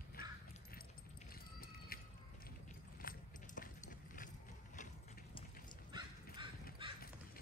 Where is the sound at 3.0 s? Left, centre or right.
Left.